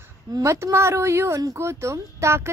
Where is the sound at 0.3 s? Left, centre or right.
Right.